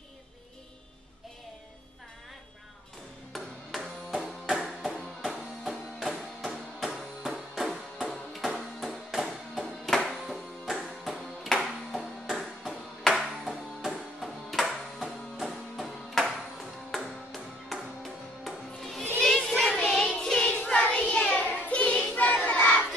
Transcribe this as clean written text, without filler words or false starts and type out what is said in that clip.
If I'm wrong. Teach for me, teach for the year, teach for the laughter.